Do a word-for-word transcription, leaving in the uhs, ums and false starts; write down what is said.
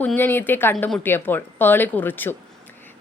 കുഞ്ഞനിയത്തിയെ കണ്ടുമുട്ടിയപ്പോൾ, പേളി കുറിച്ചു.